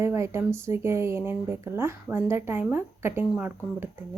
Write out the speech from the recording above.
ಐಟಮ್ಸಿಗೆ ಏನೇನು ಬೇಕಲ್ಲ ಒಂದೇ ಟೈಮ್ ಕಟಿಂಗ್ ಮಾಡ್ಕೊಂಡ್ಬಿಡ್ತೀನಿ.